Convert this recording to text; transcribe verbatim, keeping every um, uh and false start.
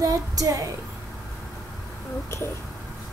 That day. Okay.